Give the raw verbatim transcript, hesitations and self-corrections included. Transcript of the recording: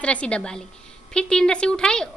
रस्सी दबा ली, फिर तीन रस्सी उठाई।